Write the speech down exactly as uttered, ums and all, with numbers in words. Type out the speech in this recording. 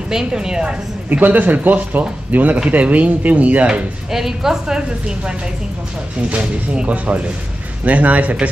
veinte unidades. ¿Y cuánto es el costo de una cajita de veinte unidades? El costo es de cincuenta y cinco soles. cincuenta y cinco soles. No es nada ese precio.